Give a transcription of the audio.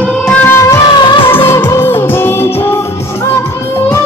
आया नहीं है जो।